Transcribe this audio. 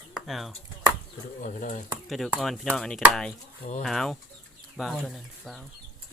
ອ້າວ กระดูกอ่อนพี่น้องเอ้ย กระดูกอ่อนพี่น้อง อันนี้ก็ได้ โอ้ย อ้าว บ่าวตัวนั้น บ่าว